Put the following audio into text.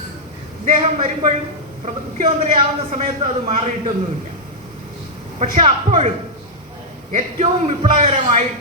ഇദ്ദേഹം വരുമ്പോഴും മുഖ്യമന്ത്രിയാവുന്ന സമയത്ത് അത് മാറിയിട്ടൊന്നുമില്ല. പക്ഷെ അപ്പോഴും ഏറ്റവും വിപ്ലവകരമായി.